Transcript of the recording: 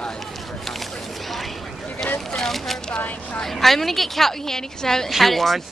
You're gonna film her buying cotton. I'm gonna get cotton candy because I haven't had it.